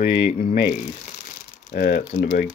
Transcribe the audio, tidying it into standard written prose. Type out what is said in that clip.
Made Thunderbird.